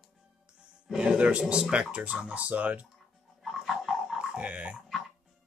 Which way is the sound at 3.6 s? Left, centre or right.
Centre.